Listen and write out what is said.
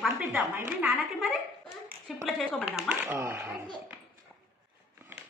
పంపిద్దామా ఇవి నాన్నకి? మరి షిప్పులో చేసుకోమందామా?